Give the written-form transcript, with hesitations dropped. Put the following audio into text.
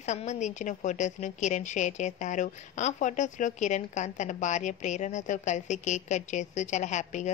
సంబంధించిన ఫొటోస్ను కిరణ్ షేర్ చేశారు. ఆ ఫొటోస్లో కిరణ్ ఖాన్ తన భార్య ప్రేరణతో కలిసి కేక్ కట్ చేస్తూ చాలా హ్యాపీగా.